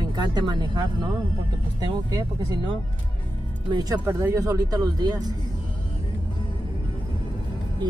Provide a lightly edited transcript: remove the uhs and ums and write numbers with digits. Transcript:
Encante manejar, ¿no? Porque pues tengo que, porque si no me echo a perder yo solita los días. Y